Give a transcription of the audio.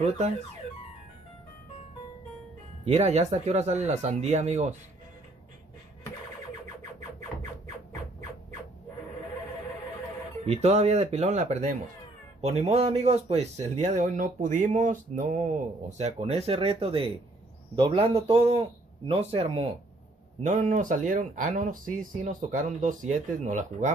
Frutas. Y mira, ya hasta qué hora sale la sandía, amigos. Y todavía de pilón la perdemos. Por ni modo, amigos, pues el día de hoy no pudimos, no, o sea, con ese reto de doblando todo, no se armó. No nos salieron, ah, no, sí nos tocaron dos 7, nos la jugamos.